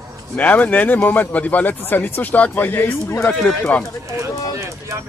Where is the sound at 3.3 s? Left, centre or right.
Centre.